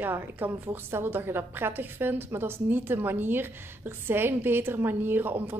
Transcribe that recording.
Ja, ik kan me voorstellen dat je dat prettig vindt, maar dat is niet de manier. Er zijn betere manieren om van